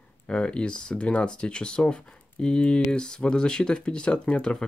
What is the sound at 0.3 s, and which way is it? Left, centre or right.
Speech, centre.